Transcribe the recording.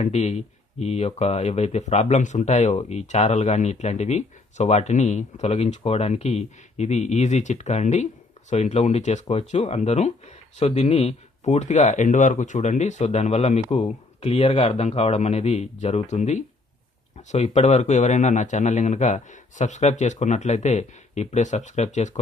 ఈ యొక్క ఏవైతే ప్రాబ్లమ్స్ ఉంటాయో ఈ చారలు కానీ ఇట్లాంటివి, సో వాటిని తొలగించుకోవడానికి ఇది ఈజీ చిట్కా అండి. సో ఇంట్లో ఉండి చేసుకోవచ్చు అందరూ. సో దీన్ని పూర్తిగా ఎండ్ వరకు చూడండి. సో దానివల్ల మీకు క్లియర్గా అర్థం కావడం అనేది జరుగుతుంది. సో ఇప్పటి వరకు ఎవరైనా నా ఛానల్ని కనుక సబ్స్క్రైబ్ చేసుకున్నట్లయితే ఇప్పుడే సబ్స్క్రైబ్ చేసుకోండి.